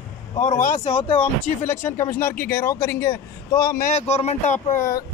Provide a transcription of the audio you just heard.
और वहाँ से होते हुए हम chief election commissioner की घेराव करेंगे। तो मैं गवर्नमेंट ऑफ।